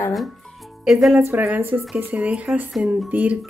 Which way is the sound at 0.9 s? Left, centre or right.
Centre.